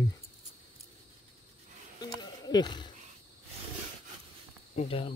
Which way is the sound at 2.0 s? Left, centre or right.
Centre.